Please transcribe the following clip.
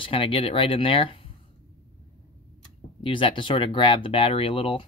Just kind of get it right in there. Use that to sort of grab the battery a little.